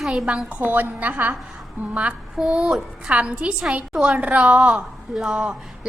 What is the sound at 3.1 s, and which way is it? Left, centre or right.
A woman's voice, centre.